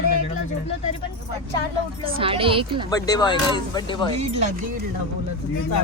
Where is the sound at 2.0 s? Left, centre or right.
Centre.